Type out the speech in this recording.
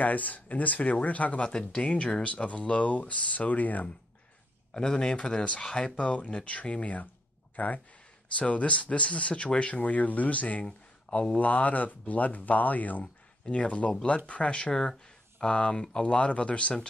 Guys, in this video, we're going to talk about the dangers of low sodium. Another name for that is hyponatremia, okay? So this is a situation where you're losing a lot of blood volume and you have low blood pressure, a lot of other symptoms.